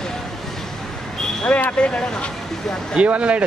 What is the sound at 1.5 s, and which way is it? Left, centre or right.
Speech, left.